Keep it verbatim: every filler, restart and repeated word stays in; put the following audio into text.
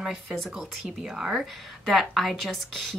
My physical T B R that I just keep.